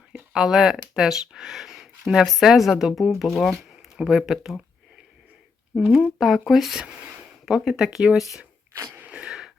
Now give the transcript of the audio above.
Але теж не все за добу було випито. Ну, так ось, поки такі ось.